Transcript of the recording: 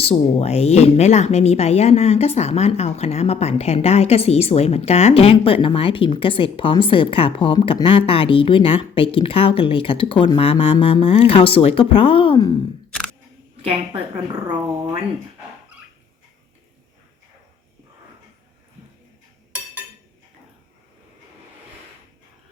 สวย เห็นไหมล่ะไม่มีใบย่านางก็สามารถเอาคะน้ามาปั่นแทนได้ก็สีสวยเหมือนกัน แกงเปิดหน่อไม้พิมพ์ก็เสร็จพร้อมเสิร์ฟค่ะพร้อมกับหน้าตาดีด้วยนะ ไปกินข้าวกันเลยค่ะทุกคนมามามามาข้าวสวยก็พร้อม แกงเปิดร้อนๆ